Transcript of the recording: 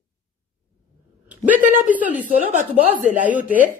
Betela biso lisolo, bato baozela yo te.